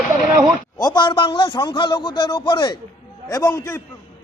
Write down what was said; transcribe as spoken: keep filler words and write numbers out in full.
ওপার বাংলায় সংখ্যালঘুদের উপরে এবং কি।